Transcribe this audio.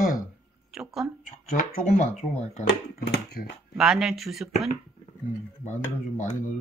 조금? 조금만, 조금만 약간 그냥 이렇게. 마늘 2스푼? 마늘은 좀 많이 넣어줘.